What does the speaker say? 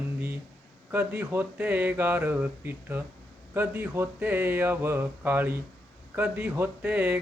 कधी होते गारपीट, कधी होते अवकाळी, कधी होते.